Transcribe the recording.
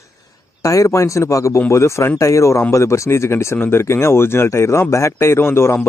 Tyre பாயிண்ட்ஸ்னு பார்க்க போகும்போது front tyre ஒரு 50% கண்டிஷன் வந்து இருக்குங்க. ஒரிஜினல் டயர் தான். பேக் டயரும் வந்து ஒரு 50.